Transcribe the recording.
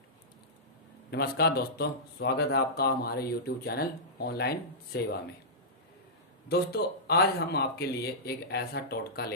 नमस्कार दोस्तों, स्वागत है आपका हमारे YouTube channel online सेवा में। दोस्तों, आज हम आपके लिए एक ऐसा टोटका।